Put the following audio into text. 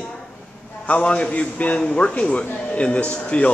How long have you been working in this field?